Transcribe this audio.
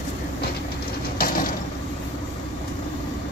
(no speech)